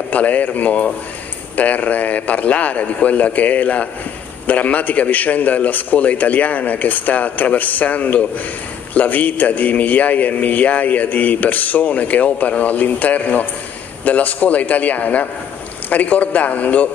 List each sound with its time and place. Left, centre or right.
0.1 s a man's voice: left